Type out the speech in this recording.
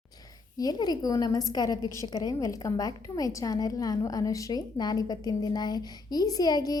ಎಲ್ಲರಿಗೂ ನಮಸ್ಕಾರ ವೀಕ್ಷಕರೇ, welcome back to my channel. ನಾನು ಅನುಶ್ರೀ. ನಾನಿವತ್ತಿನ ದಿನ ಈಸಿಯಾಗಿ